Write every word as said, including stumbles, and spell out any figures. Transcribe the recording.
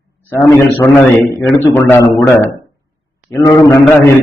சாமிகள் சொன்னதை எடுத்துக்கொண்டாலும் கூட எல்லோரும் நன்றாக.